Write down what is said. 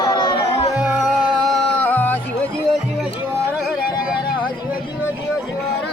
Shiva Shiva Shiva Shiva Hara Hara Hara Shiva Shiva Shiva Shiva.